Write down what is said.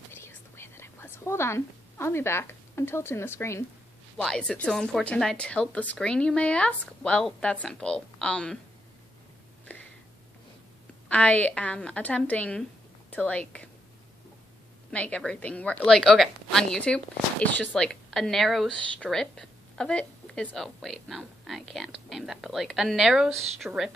Videos the way that I was. Hold on, I'll be back. I'm tilting the screen. Why is it so important I tilt the screen, you may ask? Well, that's simple. I am attempting to, like, make everything work. Like, okay, on YouTube, it's just, like, a narrow strip of it is, oh, wait, no, I can't aim that, but, like, a narrow strip.